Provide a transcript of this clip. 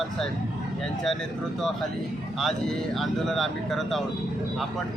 साहेब यांच्या नेतृत्वाखाली आज हे आंदोलन आम्ही करत आहोत. आपण.